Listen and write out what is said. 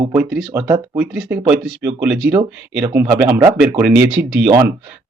35, অর্থাৎ 35 থেকে 35 বিয়োগ করলে 0। এরকমভাবে আমরা বের করে নিয়েছি ডি ওয়ান।